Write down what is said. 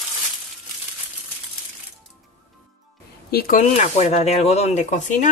Y con una cuerda de algodón de cocina